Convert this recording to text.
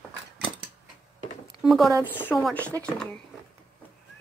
Oh my god, I have so much sticks in here.